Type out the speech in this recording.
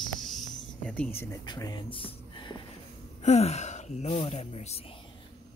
I think he's in a trance. Lord have mercy.